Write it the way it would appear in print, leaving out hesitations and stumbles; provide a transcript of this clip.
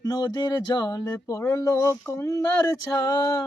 নদীর জলে পড়লো কন্যার ছাপ।